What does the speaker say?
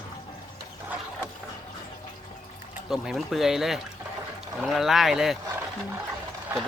ต้มให้มันเปื่อยเลย ให้มันละลายเลย